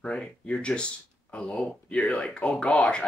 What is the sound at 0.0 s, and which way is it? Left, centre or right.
Speech, centre.